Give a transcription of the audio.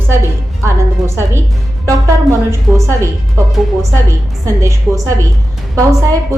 Gosavi, Anand Gosavi, doctor Manoj Gosavi, Pappu Gosavi, Sandesh Gosavi, Bhausaheb.